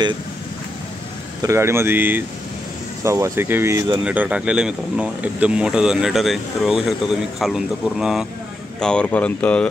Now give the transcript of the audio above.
तर गाडीमध्ये 125 kV generator टाकलेलं आहे मित्रांनो, एकदम मोठं जनरेटर आहे. तर बघू शकता तुम्ही, खालून तर पूर्ण टावरपर्यंत.